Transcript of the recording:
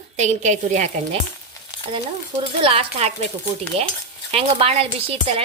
ತೆಂಗಿನಕಾಯಿ ತುರಿ ಹಾಕಂಡೆ. ಅದನ್ನು ಹುರಿದು ಲಾಸ್ಟ್ ಹಾಕಬೇಕು ಕೂಟಿಗೆ. ಹೆಂಗೋ ಬಾಣಲ್ಲಿ ಬಿಸಿ ಇತ್ತಲ್ಲ.